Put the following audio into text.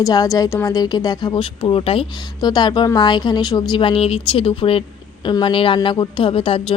যাওয়া যায় তোমাদেরকে দেখাবো পুরোটাই। তো তারপর মা এখানে সবজি বানিয়ে দিচ্ছে, দুপুরের মানে রান্না করতে হবে তার জন্য।